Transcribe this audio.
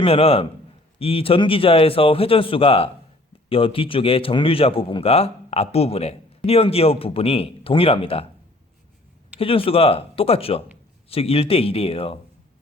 그러면은 이 전기자에서 회전수가 이 뒤쪽에 정류자 부분과 앞부분에 피니언 기어 부분이 동일합니다. 회전수가 똑같죠. 즉 1대1이에요.